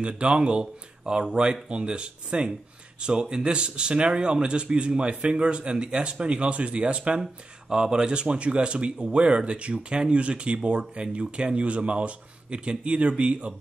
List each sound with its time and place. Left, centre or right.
0.0 s speech: right
7.7 s speech: centre